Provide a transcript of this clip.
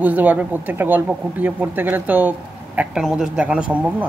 বুঝতে পারবে। প্রত্যেকটা গল্প খুঁটিয়ে পড়তে গেলে তো একটার মধ্যে দেখানো সম্ভব নয়।